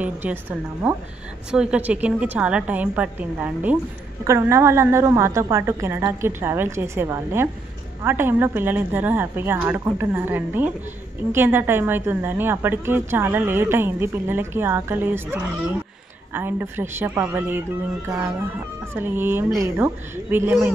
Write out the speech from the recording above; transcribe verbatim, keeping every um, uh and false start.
Wait చేస్తున్నాము. So ఇక్కడ check ఇన్కి చాలా టైం పట్టిందండి. ఇక్కడ ఉన్న వాళ్ళందరూ మాతో పాటు కెనడాకి ట్రావెల్ చేసే వాళ్ళే. ఆ టైంలో పిల్లలిద్దరూ హ్యాపీగా ఆడుకుంటున్నారండి. ఇంకెంత టైం అవుతుందని అప్పటికే చాలా లేట్ అయింది. పిల్లలకి ఆకలి వేస్తుంది and fresh up అవ్వలేదు, ఇంకా అసలు ఏం లేదు. వీళ్ళేమో.